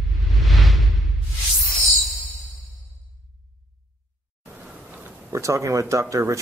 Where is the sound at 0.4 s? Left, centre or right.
Centre.